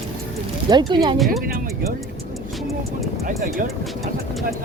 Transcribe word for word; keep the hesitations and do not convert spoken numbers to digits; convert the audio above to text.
열 근이 아니고? 그냥 열 근, 스무 근, 아니 그러니까 열 근, 다섯 근 가지고.